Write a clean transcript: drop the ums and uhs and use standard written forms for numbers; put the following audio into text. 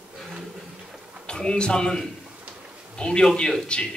통상은 무력이었지.